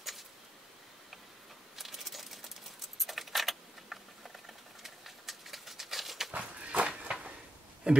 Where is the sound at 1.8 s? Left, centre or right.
Centre.